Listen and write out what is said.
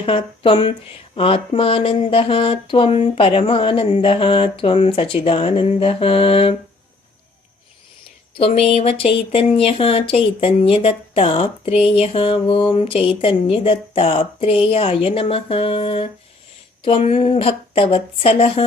त्वम् आत्मानन्दः त्वं परमानन्दः त्वं सचिदानन्दः त्वमेव चैतन्यः चैतन्यदत्तात्रेयः। ॐ चैतन्यदत्तात्रेयाय नमः। त्वं भक्तवत्सलः।